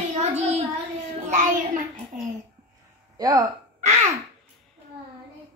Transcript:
Yo. Ah.